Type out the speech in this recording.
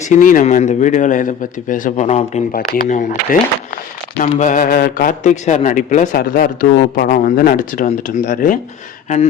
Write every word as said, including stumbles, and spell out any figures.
இனி நம்ம இந்த வீடியோவில் எதை பற்றி பேச போகிறோம் அப்படின்னு பார்த்தீங்கன்னா வந்துட்டு நம்ம கார்த்திக் சார் நடிப்பில் சர்தார் டூ படம் வந்து நடிச்சிட்டு வந்துட்டு இருந்தார். அண்ட்.